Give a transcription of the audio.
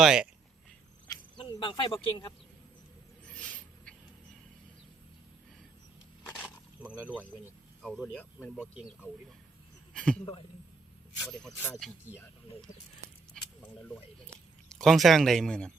อย มันบังไฟบ่เก่งครับ บังละรวยไปนี่เอาด้วยเดี๋ยวมันบ่เก่งก็เอาดิเนาะ บ่ได้ฮอดค่าขี้เกียจเอาโลดบังละรวยไปนี่ ของสร้างใดมื้อนั้น